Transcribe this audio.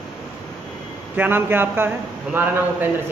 क्या नाम क्या आपका है? हमारा नाम उपेंद्र।